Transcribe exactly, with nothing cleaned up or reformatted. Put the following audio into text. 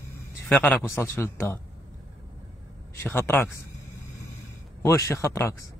تفيق راك وصلت للدار. شي خطراكس، واش شي خطراكس؟